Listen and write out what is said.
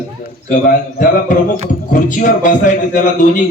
ज्याला प्रमुख खुर्चीवर बसायचं त्याला दोन्ही.